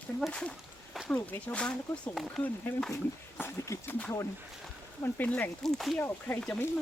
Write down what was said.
ฉันว่า ปลูกในชาวบ้านแล้วก็ส่งขึ้นให้มันเป็นเศรษฐกิจชุมชน มันเป็นแหล่งท่องเที่ยวใครจะไม่มา